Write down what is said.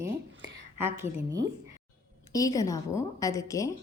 ಹಾಕಿದ್ದೀನಿ. ಈಗ ನಾವು ಅದಕ್ಕೆ.